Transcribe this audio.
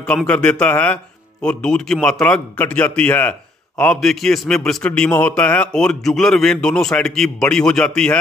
कम कर देता है और दूध की मात्रा घट जाती है। आप देखिए इसमें ब्रिस्केट डीमा होता है और जुगुलर वेन दोनों साइड की बड़ी हो जाती है।